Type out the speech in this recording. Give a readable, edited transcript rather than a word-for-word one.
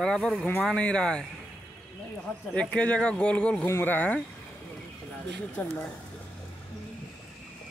बराबर घुमा नहीं रहा है, एक ही जगह गोल गोल घूम रहा है। चल रहा है।